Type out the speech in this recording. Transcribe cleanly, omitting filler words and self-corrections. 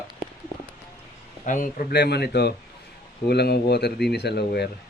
Ang problema nito, kulang ang water din sa lower.